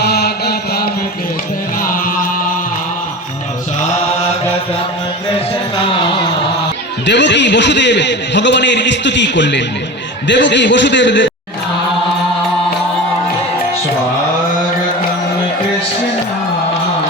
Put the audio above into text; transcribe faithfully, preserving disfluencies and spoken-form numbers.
স্বাগতম কৃষ্ণা, স্বাগতম কৃষ্ণা। দেবকী বসুদেব ভগবানের স্তুতি করলেন। দেবকী বসুদেব স্বাগতম কৃষ্ণা।